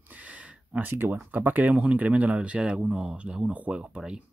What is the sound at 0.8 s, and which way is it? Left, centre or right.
Speech, right.